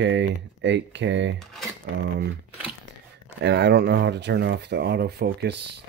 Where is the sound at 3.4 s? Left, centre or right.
Right.